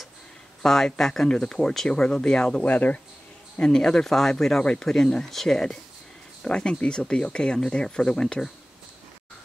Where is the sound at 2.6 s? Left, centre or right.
Left.